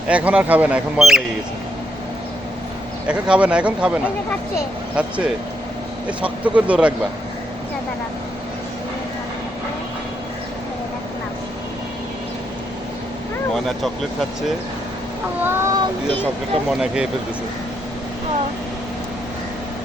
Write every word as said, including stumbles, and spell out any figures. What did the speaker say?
এখন আর খাবে না, এখন মজা লেগে গেছে। এখন খাবে না, এখন খাবে না। এই যে খাচ্ছে। খাচ্ছে, এই শক্ত করে ধরে রাখবা। আচ্ছা দাঁড়াও, ধরে রাখলাম। ময়না চকলেট খাচ্ছে। ও, চকলেটটা ময়না খেয়ে ফেলতেছে। ও।